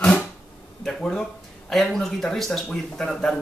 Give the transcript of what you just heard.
¿De acuerdo? Hay algunos guitarristas, voy a intentar dar